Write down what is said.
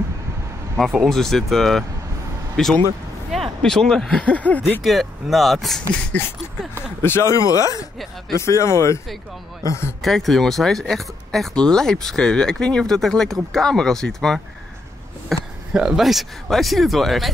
Maar voor ons is dit bijzonder. Ja. Bijzonder. Dikke naad. Dat is jouw humor, hè? Ja, dat vind jij mooi. Vind ik wel mooi. Kijk dan jongens, hij is echt, echt lijpscheef. Ja, ik weet niet of dat echt lekker op camera ziet, maar ja, wij zien het wel echt.